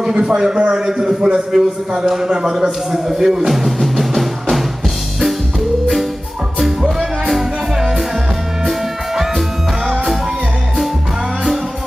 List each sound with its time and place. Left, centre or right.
0.1 s speech: right
3.1 s music: centre
7.2 s music: centre